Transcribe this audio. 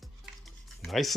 Nice.